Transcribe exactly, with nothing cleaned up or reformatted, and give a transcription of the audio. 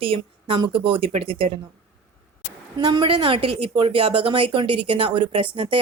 നമുക്ക് ബോധ്യപ്പെടുത്തി തരുന്നു. നമ്മുടെ നാട്ടിൽ ഇപ്പോൾ വ്യാപകമായിക്കൊണ്ടിരിക്കുന്ന ഒരു പ്രശ്നത്തെ.